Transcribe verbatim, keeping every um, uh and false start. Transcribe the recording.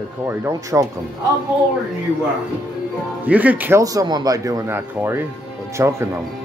Corey, don't choke him. I'm older than you are. You could kill someone by doing that, Corey. By choking them.